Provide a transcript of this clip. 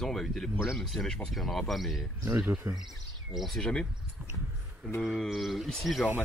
On va éviter les problèmes, même si jamais je pense qu'il n'y en aura pas, mais Oui, je sais. On sait jamais. Ici, je vais avoir ma